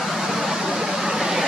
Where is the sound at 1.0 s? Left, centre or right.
Centre.